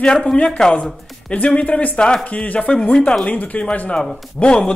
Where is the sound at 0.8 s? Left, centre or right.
Left.